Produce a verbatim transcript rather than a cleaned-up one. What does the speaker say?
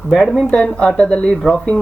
Badminton ಆಟದಲ್ಲಿ dropping.